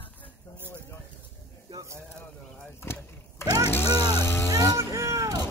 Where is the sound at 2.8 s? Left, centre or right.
Left.